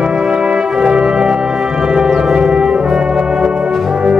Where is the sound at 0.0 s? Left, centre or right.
Centre.